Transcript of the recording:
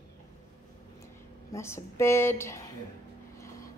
Massive bed. Yeah.